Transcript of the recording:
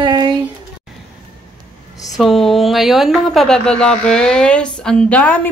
So, ngayon mga pababa lovers, ang dami.